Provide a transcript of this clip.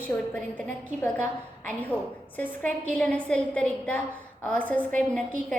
शेवटपर्यंत नक्की बघा आणि हो, सबस्क्राईब केलं नसेल तर एकदा सबस्क्राईब नक्की करा.